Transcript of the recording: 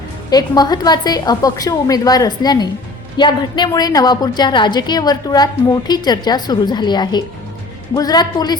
एक महत्त्वाचे अपक्ष उमेदवार असल्याने या घटनेमुळे नवापूरच्या राजकीय वर्तुळात मोठी चर्चा सुरू झाली आहे. गुजरात पोलीस.